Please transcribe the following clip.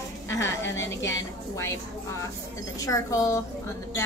And then again, wipe off the charcoal on the back.